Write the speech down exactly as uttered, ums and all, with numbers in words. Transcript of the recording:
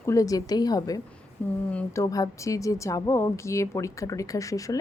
স্কুলে যেতেই হবে। তো ভাবছি যে যাব, গিয়ে পরীক্ষা টরীক্ষা শেষ হলে।